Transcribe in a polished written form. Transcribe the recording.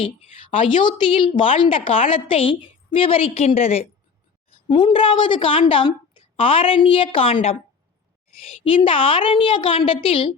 அயோத்தியில் வாழ்ந்த காலத்தை விவரிக்கின்றது. மூன்றாவது காண்டம் ஆரண்ய காண்டம். இந்த ஆரண்ய காண்டத்தில்